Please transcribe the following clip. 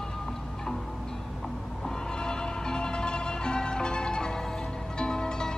(no speech)